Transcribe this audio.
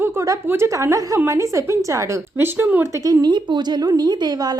కూడా పూజకు అనర్హమని శపించాడు. విష్ణుమూర్తికి నీ పూజలు, నీ దేవాలయాలు